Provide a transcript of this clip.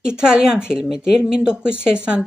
İtalyan filmidir. 1984.